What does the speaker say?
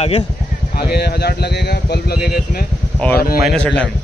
आगे? आगे हजार्ड लगेगा, बल्ब लगेगा इसमें और माइनस हेडलैम्प।